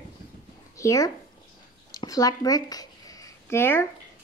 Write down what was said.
Here, flat brick there.